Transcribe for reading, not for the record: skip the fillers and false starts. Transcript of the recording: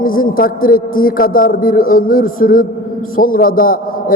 Takdir ettiği kadar bir ömür sürüp sonra da.